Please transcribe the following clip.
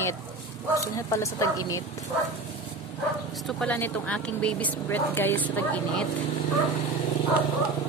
Gusto niya pala sa tag-init. Gusto pala nitong aking baby's breath, guys, sa tag-init.